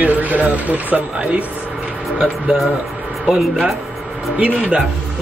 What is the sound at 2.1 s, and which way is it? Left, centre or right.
Speech, centre.